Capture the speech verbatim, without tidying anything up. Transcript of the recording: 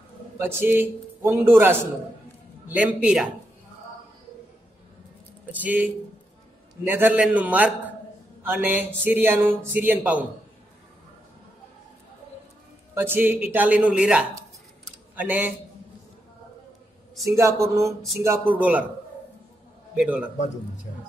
પછી હોન્ડુરાસનું લેમ્પીરા, પછી નેધરલેન્ડનું માર્ક અને સિરિયાનું સિરિયન પાઉન્ડ, પછી ઇટાલીનું લીરા અને સિંગાપુરનું સિંગાપુર ડોલર, બે ડોલર. બાજુમાં છે.